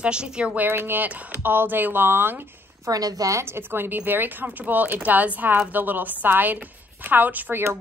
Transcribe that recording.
Especially if you're wearing it all day long for an event, it's going to be very comfortable. It does have the little side pouch for your